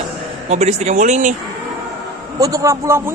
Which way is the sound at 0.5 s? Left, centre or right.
Right.